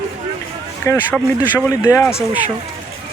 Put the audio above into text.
এখানে সব নির্দেশাবলী দেয়া আছে অবশ্য।